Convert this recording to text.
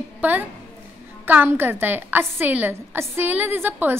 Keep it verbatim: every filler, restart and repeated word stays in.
पर काम करता है। A sailor a sailor is a person.